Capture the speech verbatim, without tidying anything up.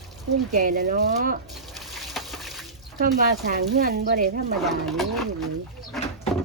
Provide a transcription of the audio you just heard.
ภูมิใจแล้วเนาะ คำว่าสร้างเฮือนบ่ได้ธรรมดาเด้ลูกเอ้ย